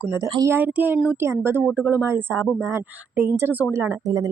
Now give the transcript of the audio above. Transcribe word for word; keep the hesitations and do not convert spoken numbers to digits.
അയ്യായിരത്തി എണ്ണൂറ്റി അൻപത് വോട്ടുകളുമായി സാബു മാൻ ഡേഞ്ചർ സോണിലാണ് നിലനിൽക്കുന്നത്.